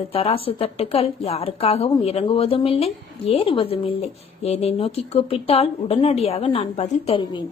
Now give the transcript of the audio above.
தராசு தட்டுக்கள் யாருக்காகவும் இறங்குவதும் இல்லை, ஏறுவதும் இல்லை. என்னை நோக்கி கூப்பிட்டால் உடனடியாக நான் பதில் தருவேன்.